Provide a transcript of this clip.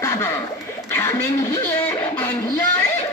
Bubble. Come in here and you're in.